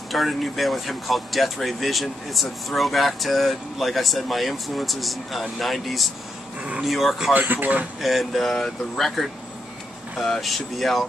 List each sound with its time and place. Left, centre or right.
0.1 s speech: centre
7.3 s speech: right
8.0 s speech: centre